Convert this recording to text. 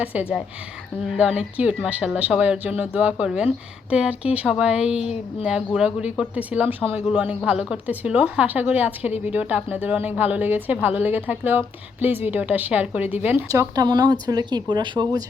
কাছে যায়। অনেক কিউট মাশাআল্লাহ, সবাই ওর জন্য দোয়া করবেন। তো আর কি সবাই ঘোরাঘুরি করতেছিলাম, সময়গুলো অনেক ভালো করতেছিল। আশা করি আজকের এই ভিডিওটা আপনাদের অনেক ভালো লেগেছে। ভালো লেগে থাকলেও প্লিজ ভিডিওটা শেয়ার করে দিবেন। চকটা মনে হচ্ছিল কি পুরো সবুজ।